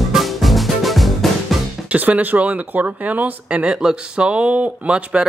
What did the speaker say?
Just finished rolling the quarter panels and it looks so much better.